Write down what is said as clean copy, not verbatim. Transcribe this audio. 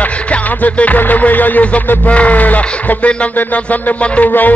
Can't take the girl the way you use up the pearl. Come in and then dance and them on the road.